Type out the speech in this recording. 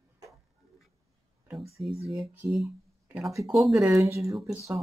Pra vocês verem aqui, que ela ficou grande, viu, pessoal?